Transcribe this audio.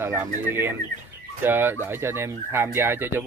Làm mini game để cho anh em tham gia cho.